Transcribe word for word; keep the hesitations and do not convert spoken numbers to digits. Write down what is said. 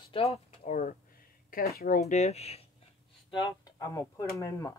Stuffed or casserole dish stuffed. I'm gonna put them in my